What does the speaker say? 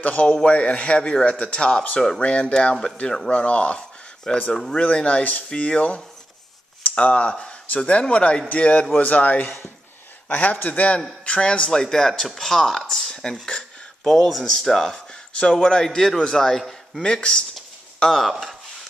The whole way and heavier at the top, so it ran down but didn't run off. But it has a really nice feel. So then what I did was I have to then translate that to pots and bowls and stuff. So what I did was I mixed up.